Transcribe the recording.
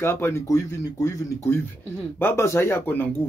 Hapa niko hivi, niko hivi, niko hivi. Baba sahii ako na nguvu.